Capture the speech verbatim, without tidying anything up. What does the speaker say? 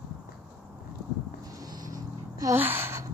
Ah.